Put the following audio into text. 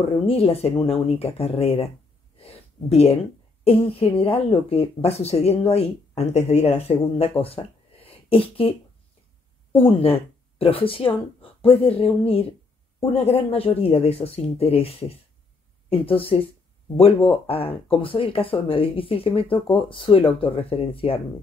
Reunirlas en una única carrera. Bien, en general lo que va sucediendo ahí, antes de ir a la segunda cosa, es que una profesión puede reunir una gran mayoría de esos intereses. Entonces, vuelvo a, como soy el caso más difícil que me tocó, suelo autorreferenciarme.